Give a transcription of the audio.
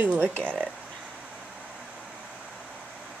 Look at it.